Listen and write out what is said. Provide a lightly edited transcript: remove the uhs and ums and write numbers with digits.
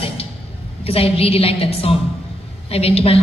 Because I really like that song. I went to my